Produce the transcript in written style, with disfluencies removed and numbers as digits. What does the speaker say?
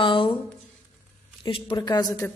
Este por acaso até.